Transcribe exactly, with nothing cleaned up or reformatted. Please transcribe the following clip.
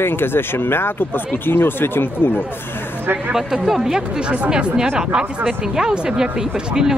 Penkiasdešimt metų paskutinių svetimkūnių. Va tokių objektų iš esmės nėra. Patys vertingiausi objektai, ypač Vilniaus.